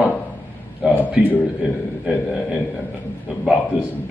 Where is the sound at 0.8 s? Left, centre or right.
Centre.